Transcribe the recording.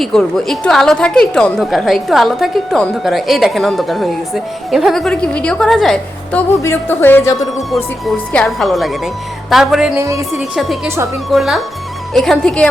কি করব, একটু আলো থাকে একটু অন্ধকার হয়, একটু আলো থাকে একটু অন্ধকার হয়। এই দেখেন অন্ধকার হয়ে গেছে। এভাবে করে কি ভিডিও করা যায়? তবু বিরক্ত হয়ে যতটুকু করছি করছি, আর ভালো লাগে নাই। তারপরে নেমে গেছি রিক্সা থেকে, শপিং করলাম। এখান থেকে।